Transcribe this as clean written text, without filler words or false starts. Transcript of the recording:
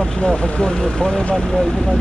Xukûmê, parê me niye,